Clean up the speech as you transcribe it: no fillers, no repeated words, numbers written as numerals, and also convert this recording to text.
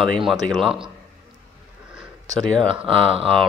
அதையும் மாற்றிக்கலாம். சரியா?